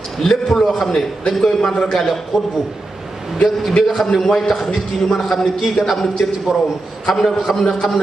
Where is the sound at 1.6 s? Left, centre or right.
Left.